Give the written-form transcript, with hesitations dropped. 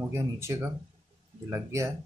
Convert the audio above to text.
हो गया नीचे का, ये लग गया है।